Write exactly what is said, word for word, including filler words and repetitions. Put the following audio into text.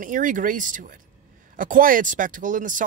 Eerie grace to it. A quiet spectacle in the